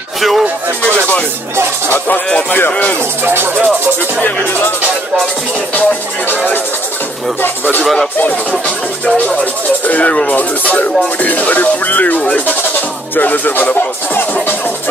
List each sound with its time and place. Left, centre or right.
0.2 s music: centre
2.7 s speech: left
3.3 s speech: right
4.2 s speech: left
6.2 s speech: left
7.8 s speech: centre
8.2 s speech: left